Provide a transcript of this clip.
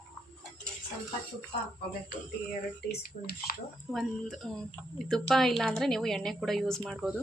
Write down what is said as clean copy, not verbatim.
ಸ್ವಲ್ಪ ತುಪ್ಪ ಹಾಕ್ಕೋಬೇಕು, 2 ಟೀ ಸ್ಪೂನಷ್ಟು. ಒಂದು ತುಪ್ಪ ಇಲ್ಲ ಅಂದರೆ ನೀವು ಎಣ್ಣೆ ಕೂಡ ಯೂಸ್ ಮಾಡ್ಬೋದು.